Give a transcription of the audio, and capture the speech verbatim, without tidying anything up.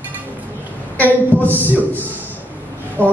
In pursuit.